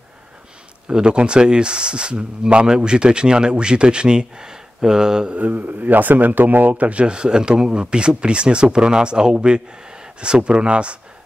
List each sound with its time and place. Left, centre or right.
0.8 s speech: right
5.5 s speech: right